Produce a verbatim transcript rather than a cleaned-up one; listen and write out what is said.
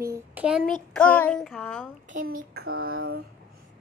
Chemical. Chemical. Chemical.